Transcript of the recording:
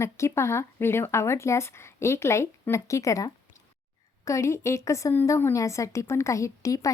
नक्की पहा. व्हिडिओ आवडल्यास एक लाईक नक्की करा. कढी एकसंध होण्यासाठी पण काही टीप.